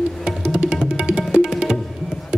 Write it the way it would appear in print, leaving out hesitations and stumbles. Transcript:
(no speech)